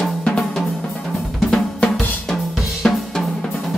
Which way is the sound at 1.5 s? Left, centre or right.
Centre.